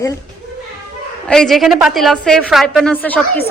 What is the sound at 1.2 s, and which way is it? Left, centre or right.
A woman's voice, centre.